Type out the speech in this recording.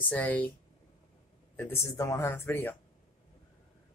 Say that this is the 100th video.